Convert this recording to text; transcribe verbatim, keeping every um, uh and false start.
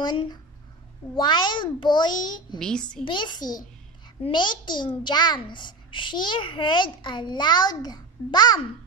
While Boy Busy. Busy making jams, she heard a loud bam.